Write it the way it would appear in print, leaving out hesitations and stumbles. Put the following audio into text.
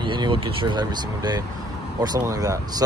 And you look at yours every single day or something like that.